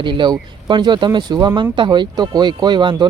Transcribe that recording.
લઉં, પણ જો તમે સૂવા માંગતા હોય તો કોઈ વાંધો.